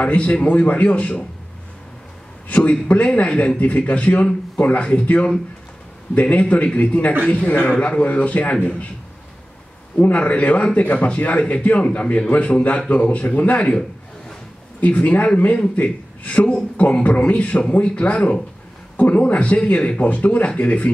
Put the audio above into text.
Parece muy valioso su plena identificación con la gestión de Néstor y Cristina Kirchner a lo largo de 12 años. Una relevante capacidad de gestión también, no es un dato secundario. Y finalmente, su compromiso muy claro con una serie de posturas que definieron.